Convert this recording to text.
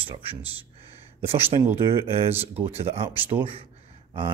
Instructions. The first thing we'll do is go to the App Store.